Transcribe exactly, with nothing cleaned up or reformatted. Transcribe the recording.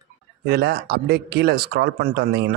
இதில் அப்படியே கீழே ஸ்க்ரால் பண்ணிட்டு வந்தீங்கன்னா.